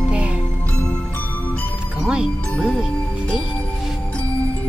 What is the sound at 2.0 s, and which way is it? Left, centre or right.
Music, centre.